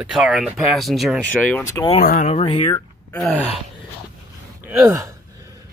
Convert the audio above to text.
The car and the passenger and show you what's going on over here.